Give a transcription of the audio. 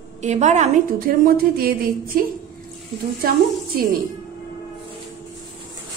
এবার আমি দুধের মধ্যে দিয়ে দিচ্ছি 2 চামচ চিনি।